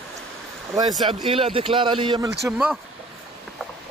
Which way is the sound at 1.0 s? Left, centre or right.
Centre.